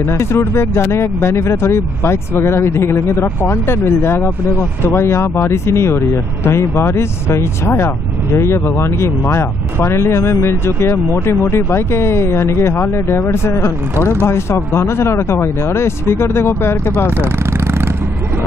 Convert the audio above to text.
है। इस रूट पे एक जाने का एक बेनिफिट है, थोड़ी बाइक्स वगैरह भी देख लेंगे, थोड़ा कंटेंट मिल जाएगा अपने को। तो भाई यहाँ बारिश ही नहीं हो रही है, कहीं बारिश कहीं छाया, यही है भगवान की माया। फाइनली हमें मिल चुकी है मोटी मोटी बाइकें, यानी कि हार्ले डेविडसन। अरे भाई साहब गाना चला रखा भाई ने, अरे स्पीकर देखो पैर के पास है।